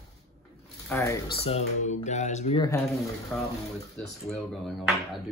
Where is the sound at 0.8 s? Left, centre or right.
Centre.